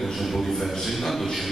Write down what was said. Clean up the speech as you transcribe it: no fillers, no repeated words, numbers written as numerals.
Cose un po' diverse. Intanto ci